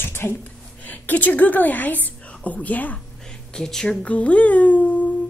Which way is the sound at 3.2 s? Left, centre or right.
Centre.